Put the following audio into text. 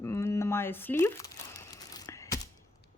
Немає слів.